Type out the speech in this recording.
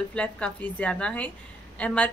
Life काफ़ी ज़्यादा है। MRP।